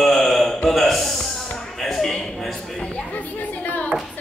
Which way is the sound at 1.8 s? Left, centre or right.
Centre.